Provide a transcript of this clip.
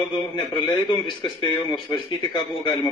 Nepraleidom, viską spėjom apsvarstyti, ką buvo galima.